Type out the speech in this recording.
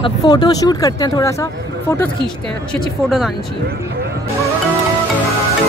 अब photo shoot करते हैं, थोड़ा सा फ़ोटोज़ खींचते हैं, अच्छी अच्छी फ़ोटोज़ आनी चाहिए।